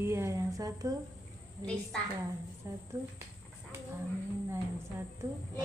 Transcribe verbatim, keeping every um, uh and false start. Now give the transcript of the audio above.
Iya, yang satu Rista, yang satu Amina, yang satu.